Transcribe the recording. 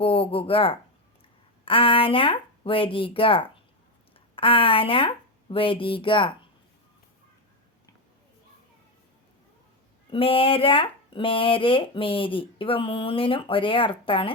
പോകുക. ആന വരിക, ആന വരിക. മേര, മേരെ, മേരി ഇവ മൂന്നിനും ഒരേ അർത്ഥമാണ്.